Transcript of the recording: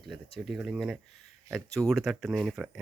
ചെടികളിങ്ങനെ ചൂട് തട്ടുന്നതിന്.